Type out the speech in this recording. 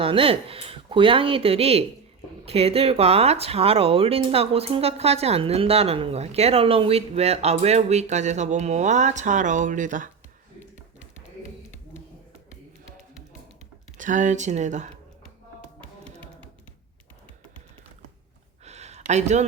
나는 고양이들이 개들과 잘 어울린다고 생각하지 않는다라는 거야. Get along with well, well with까지 해서 뭐뭐와 잘 어울리다. 잘 지내다. I don't